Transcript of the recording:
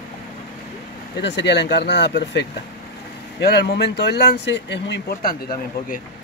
Esta sería la encarnada perfecta. Y ahora el momento del lance es muy importante también porque